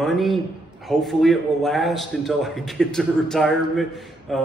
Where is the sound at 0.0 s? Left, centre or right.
Centre.